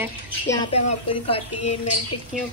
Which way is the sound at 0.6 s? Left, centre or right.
Centre.